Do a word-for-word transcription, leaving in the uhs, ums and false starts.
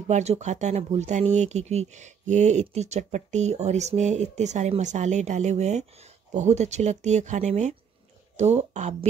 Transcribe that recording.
बार जो खाता है ना भूलता नहीं है, क्योंकि ये इतनी चटपटी और इसमें इतने सारे मसाले डाले हुए हैं, बहुत अच्छी लगती है खाने में। तो आप भी।